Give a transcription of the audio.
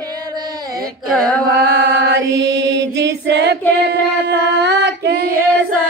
कवारी जिसके व्रत किए।